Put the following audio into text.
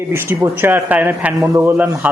বৃষ্টি পড়ছে আর তাই জন্য ফ্যান বন্ধ করলাম।